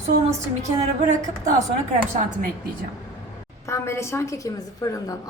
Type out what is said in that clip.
Soğuması için bir kenara bırakıp daha sonra krem şantimi ekleyeceğim. Pembeleşen kekimizi fırından